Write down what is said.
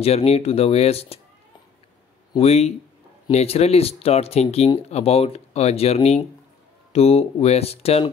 Journey to the West, we naturally start thinking about a journey to Western.